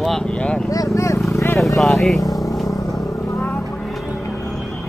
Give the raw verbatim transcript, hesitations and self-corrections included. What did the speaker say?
Yan. Salbahe.